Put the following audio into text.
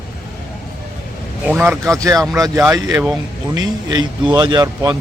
ওনার কাছে আমরা যাই এবং উনি এই 2050।